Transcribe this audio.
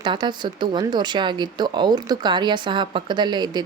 ತಾತ ಸತ್ತು 1 ವರ್ಷ ಆಗಿತ್ತು. ಅವ್ರದ್ದು ಕಾರ್ಯ ಸಹ ಪಕ್ಕದಲ್ಲೇ ಇದ್ದಿದ್ದು.